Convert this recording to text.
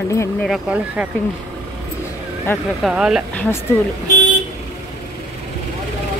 ఎన్ని రకాల షాపింగ్, రకరకాల వస్తువులు.